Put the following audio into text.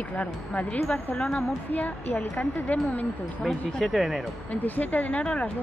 Claro, Madrid, Barcelona, Murcia y Alicante de momento. 27 de enero. 27 de enero a las